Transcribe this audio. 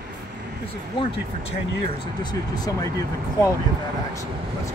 This is warranted for 10 years. It just gives you some idea of the quality of that axle. Let's